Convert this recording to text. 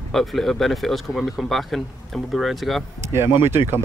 Hopefully it'll benefit us when we come back and we'll be ready to go. Yeah, and when we do come